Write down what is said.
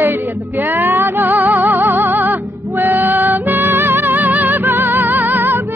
Lady at the piano will never.